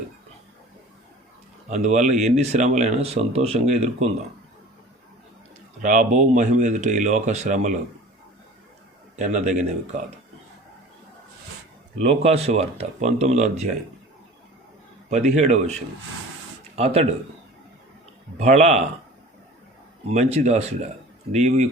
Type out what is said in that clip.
అందువల్ల ఎన్ని శ్రమలైనా సంతోషంగా ఎదుర్కొందాం. రాబో మహిమ ఎదుట ఈ లోక శ్రమలు ఎన్నదగినవి కాదు. లూకా సువార్త 19వ అధ్యాయం 17వ వచనం. అతడు, భళా మంచి దాసుడా, నీవు ఈ